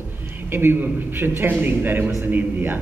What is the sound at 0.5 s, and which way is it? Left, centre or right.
A man's voice, right.